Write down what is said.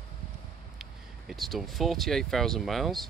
It's done 48,000 miles.